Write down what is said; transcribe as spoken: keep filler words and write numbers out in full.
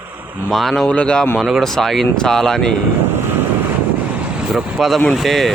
మానవులుగా మనుగడ సాగించాలని దృక్పథం ఉంటే.